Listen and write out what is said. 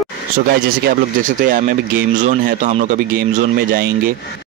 So guys जैसे कि आप लोग देख सकते हैं यहाँ में भी गेम जोन है, तो हम लोग अभी गेम जोन में जाएंगे।